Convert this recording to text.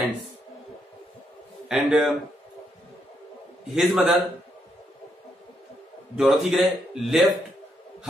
And his mother Dorothy Gray left.